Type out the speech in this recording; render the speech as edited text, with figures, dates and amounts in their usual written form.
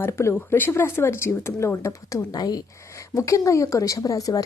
మార్పులు వృషభ రాశి వారి జీవితంలో ఉండబోతూ ఉన్నాయి. ముఖ్యంగా ఈ యొక్క వృషభ రాశి వారి